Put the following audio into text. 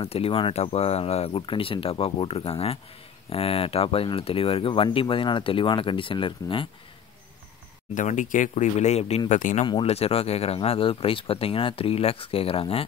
தெளிவான டாப்பாக, நல்லா good condition டாப்பாக போட்டிருக்காங்க. டாப் பார்த்தீங்கன்னா நல்லா தெளிவாக இருக்குது. வண்டி பார்த்தீங்கன்னா நல்லா தெளிவான கண்டிஷனில் இருக்குங்க. இந்த வண்டி கேட்கக்கூடிய விலை அப்படின்னு பார்த்தீங்கன்னா 3 லட்ச ரூபா கேட்குறாங்க. அதாவது ப்ரைஸ் பார்த்தீங்கன்னா 3 lakhs கேட்குறாங்க.